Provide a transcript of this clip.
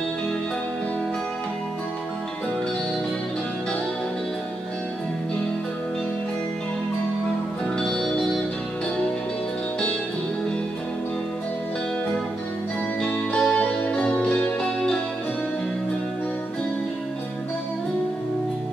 (no speech)